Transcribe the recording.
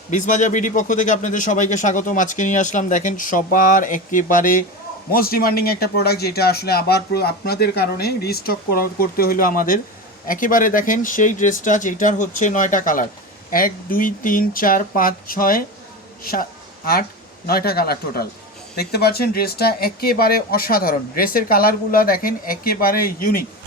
বিজবাজার BD পক্ষ থেকে আপনাদের সবাইকে স্বাগতম। আজকে নিয়ে আসলাম দেখেন সবার একেবারে মোস্ট ডিমান্ডিং একটা প্রোডাক্ট, যেটা আসলে আবার আপনাদের কারণে রিস্টক করতে হলো আমাদের। একেবারে দেখেন সেই ড্রেসটা, যেটার হচ্ছে 9টা কালার, 1 2 3 4 5 6 7 8 9টা কালার টোটাল। দেখতে পাচ্ছেন ড্রেসটা একেবারে অসাধারণ। ড্রেসের কালারগুলো দেখেন একেবারে ইউনিক।